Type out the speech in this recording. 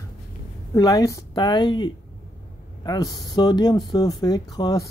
Light strike sodium sulfate cause.